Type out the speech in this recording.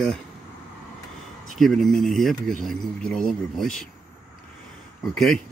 Let's give it a minute here because I moved it all over the place. Okay.